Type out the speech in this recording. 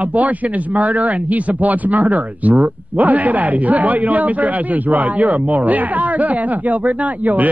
Abortion is murder, and he supports murderers. What? Get out of here. Well, you know what? Mr. Asner's right. You're a moron. He's our guest, Gilbert, not yours.